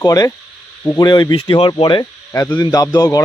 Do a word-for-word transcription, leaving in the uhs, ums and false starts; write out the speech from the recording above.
করে পুকুরে ওই বৃষ্টি হওয়ার পরে। এতদিন দাব দেওয়া গরম।